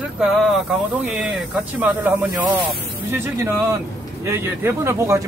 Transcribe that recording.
그러니까 강호동이 같이 말을 하면요, 유재석이는 예, 대본을 보고 하지.